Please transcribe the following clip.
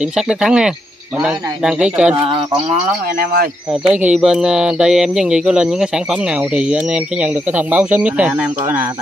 Tiệm sắt Đức Thắng ha. Mình đăng ký kênh. Còn ngon lắm anh em ơi. Tới khi bên đây em với Nhi có lên những cái sản phẩm nào thì anh em sẽ nhận được cái thông báo sớm nhất nha. Anh em coi nè.